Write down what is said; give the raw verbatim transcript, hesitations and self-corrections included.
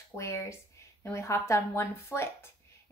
Squares, and we hopped on one foot.